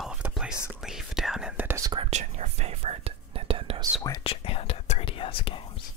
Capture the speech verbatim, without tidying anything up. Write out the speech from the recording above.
All over the place. Leave down in the description your favorite Nintendo Switch and three D S games.